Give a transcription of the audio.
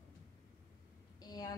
And